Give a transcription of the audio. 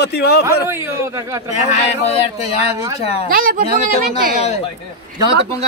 Motivado. Deja de joderte ya, bicha. Dale, pues póngale mente. Ya no te pongas.